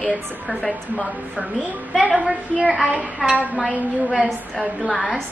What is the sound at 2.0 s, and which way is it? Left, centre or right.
A woman's voice, centre.